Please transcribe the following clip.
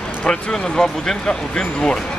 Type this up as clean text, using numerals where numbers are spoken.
Працює на два будинка один дворник.